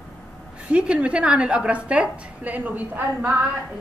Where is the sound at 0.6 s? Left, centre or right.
Centre.